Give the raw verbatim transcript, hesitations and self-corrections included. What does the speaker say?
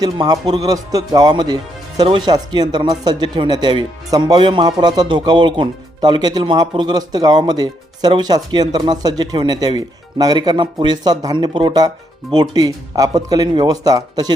महापूरग्रस्त गावामध्ये सर्व शासकीय यंत्रणा सज्ज ठेवण्यात यावी. संभाव्य महापुराचा धोका ओळखून तालुक्यातील महापूरग्रस्त गावामध्ये सर्व शासकीय यंत्रणा सज्ज ठेवण्यात यावी. नागरिकांना पुरेसा धान्य पुरवठा, बोटी, आपत्कालीन व्यवस्था तसेच.